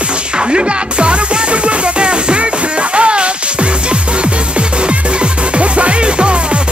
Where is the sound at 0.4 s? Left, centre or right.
Right.